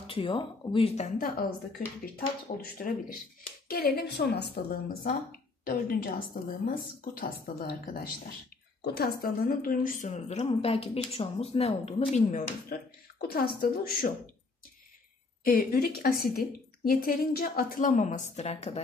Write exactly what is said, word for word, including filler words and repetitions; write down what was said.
Artıyor. Bu yüzden de ağızda kötü bir tat oluşturabilir. Gelelim son hastalığımıza. Dördüncü hastalığımız gut hastalığı arkadaşlar. Gut hastalığını duymuşsunuzdur ama belki birçoğumuz ne olduğunu bilmiyoruzdur. Gut hastalığı şu. E, ürik asidin yeterince atılamamasıdır arkadaşlar.